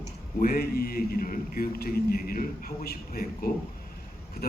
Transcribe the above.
왜 이 얘기를, 교육적인 얘기를 하고 싶어 했고, 그